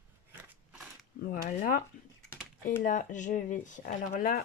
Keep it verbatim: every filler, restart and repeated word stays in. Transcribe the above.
Voilà. Et là, je vais... Alors là,